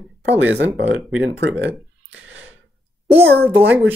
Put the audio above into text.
Probably isn't, but we didn't prove it. Or the language